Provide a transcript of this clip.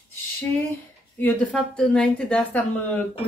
Și eu, de fapt, înainte de asta am